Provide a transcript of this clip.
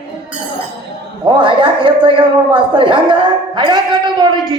ಹ್ಞೂ, ಹಡ್ಯಾಕ ಹೆಚ್ಚಾಗ್ಯಾವ ನೋಡ್ ಮಾಸ್ತರ್, ಹೆಂಗ? ಹಡ್ಯಾಕ ದೊಡ್ಡ.